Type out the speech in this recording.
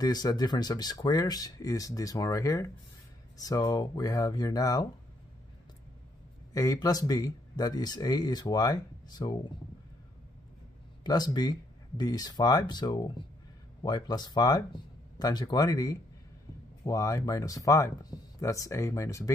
This difference of squares is this one right here. So we have here now a plus b, that is a is y, so plus b, b is 5, so y plus 5 times the quantity y minus 5, that's a minus b.